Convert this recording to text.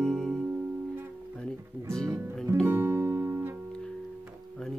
अनि जी अनि डी। अनि।